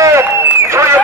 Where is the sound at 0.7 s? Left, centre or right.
Right.